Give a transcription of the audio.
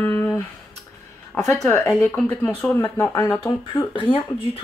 En fait, elle est complètement sourde maintenant. Elle n'entend plus rien du tout.